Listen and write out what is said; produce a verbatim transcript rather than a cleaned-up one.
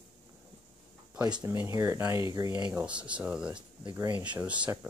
Placed them in here at ninety degree angles so the, the grain shows separately.